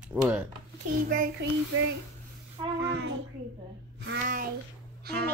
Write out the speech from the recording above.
What? Creeper, creeper. I don't want no creeper. Hi. Hi.